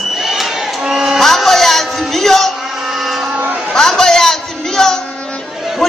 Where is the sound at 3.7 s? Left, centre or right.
Centre.